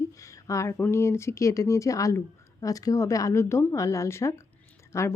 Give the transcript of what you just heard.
আর নিয়ে এনেছি, কেটে নিয়েছি আলু। আজকে হবে আলুর দম আর লাল শাক। আর।